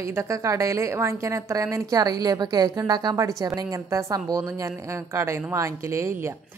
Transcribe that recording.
ഇതൊക്കെ കടയിൽ വാങ്ങിക്കാൻ എത്രയാണെന്ന് എനിക്കറിയില്ല. ഇപ്പോൾ കേക്ക് ഉണ്ടാക്കാൻ പഠിച്ചപ്പോൾ ഇങ്ങനത്തെ സംഭവമൊന്നും ഞാൻ കടയിൽ നിന്ന് വാങ്ങിക്കലേ ഇല്ല.